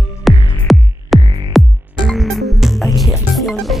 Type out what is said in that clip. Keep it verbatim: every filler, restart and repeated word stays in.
Mm, I can't feel my